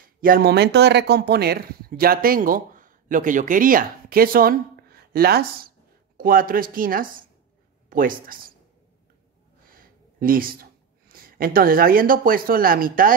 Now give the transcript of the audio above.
Y al momento de recomponer ya tengo lo que yo quería, que son las cuatro esquinas puestas. Listo. Entonces, habiendo puesto la mitad